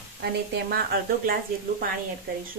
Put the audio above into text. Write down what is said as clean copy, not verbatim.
અને તેમાં અડધો ગ્લાસ જેટલું પાણી એડ કરીશું.